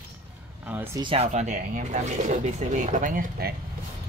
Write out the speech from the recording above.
Xin chào toàn thể anh em đam mê chơi PCB các bác nhé. Đấy.